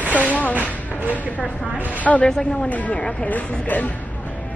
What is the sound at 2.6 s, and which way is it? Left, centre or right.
Speech, left.